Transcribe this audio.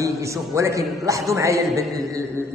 يشوف. ولكن لاحظوا معايا.